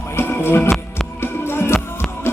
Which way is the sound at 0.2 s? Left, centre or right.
Left.